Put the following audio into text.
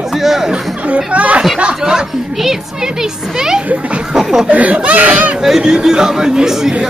Yeah. He hits me and they spit. Hey, do you do that when you see?